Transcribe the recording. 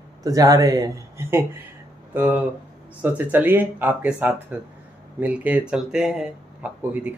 तो जा रहे हैं। तो सोचे चलिए आपके साथ मिलके चलते हैं, आपको भी दिखा।